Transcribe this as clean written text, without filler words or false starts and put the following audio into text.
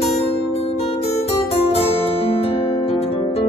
(no speech)